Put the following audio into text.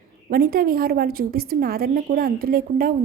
వనితా విహార్ వాళ్ళు చూపిస్తున్న ఆదరణ కూడా అంతులేకుండా ఉంది.